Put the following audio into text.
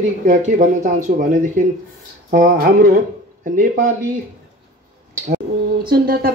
के भन्न चाहन्छु भनेदेखि हाम्रो नेपाली सुन्दरता।